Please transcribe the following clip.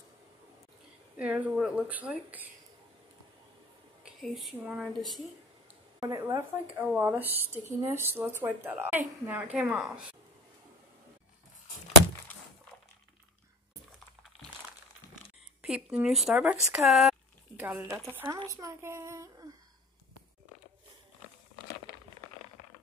There's what it looks like, in case you wanted to see. But it left like a lot of stickiness, so let's wipe that off. Okay, now it came off. Peep the new Starbucks cup. Got it at the farmer's market.